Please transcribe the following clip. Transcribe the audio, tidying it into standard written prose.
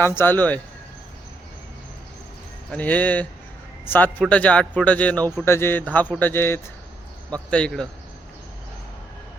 काम चालू आहे. आणि हे 7 फुटाचे, 8 फुटाचे, 9 फुटाचे, 10 फुटाचे आहेत. बघता इकडं.